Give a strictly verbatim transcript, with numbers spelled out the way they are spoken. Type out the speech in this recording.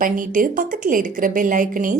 பண்ணிட்டு பக்கத்தில் இருக்கிற பெல் ஐக்கனையும்.